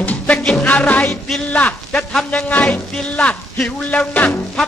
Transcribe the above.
จะกินอะไรดีล่ะ จะทำยังไงดีล่ะ หิวแล้วนะพับ